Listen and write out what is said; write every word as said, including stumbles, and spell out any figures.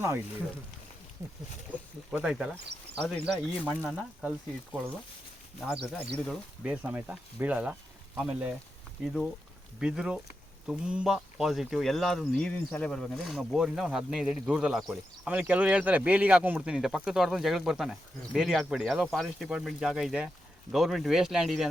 ನಾವು ಇಲ್ಲಿ ಇರೋದು. ಗೊತ್ತಾಯ್ತಲ್ಲ? ಅದರಿಂದ ಈ ಮಣ್ಣನ್ನು ಕಲಸಿ ಇಟ್ಕೊಳ್ಳೋದು. ಹಾಕಿದ್ರೆ ಆ ಗಿಡಗಳು ಬೇರು ಸಮೇತ ಬೀಳಲ್ಲ. ಆಮೇಲೆ ಇದು ಬಿದಿರು ತುಂಬ ಪಾಸಿಟಿವ್. ಎಲ್ಲಾದರೂ ನೀರಿನ ಸೆಲೆ ಬರಬೇಕಂದ್ರೆ ನಿಮ್ಮ ಬೋರಿಂದ ಒಂದು ಹದಿನೈದು ಅಡಿ ದೂರದಲ್ಲಿ ಹಾಕೊಳ್ಳಿ. ಆಮೇಲೆ ಕೆಲವರು ಹೇಳ್ತಾರೆ, ಬೇಲಿಗೆ ಹಾಕೊಂಡ್ಬಿಡ್ತೀನಿ ಅಂತ. ಪಕ್ಕದ ತೋಟದ ಜಗಳಕ್ಕೆ ಬರ್ತಾನೆ. ಬೇಲಿಗೆ ಹಾಕ್ಬೇಡಿ. ಯಾವುದೋ ಫಾರೆಸ್ಟ್ ಡಿಪಾರ್ಟ್ಮೆಂಟ್ ಜಾಗ ಇದೆ, government waste land ಇದೆ.